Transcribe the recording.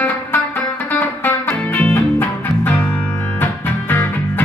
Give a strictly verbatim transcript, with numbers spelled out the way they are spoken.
(no speech)